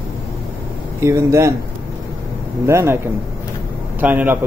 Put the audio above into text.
Even then, I can tighten it up a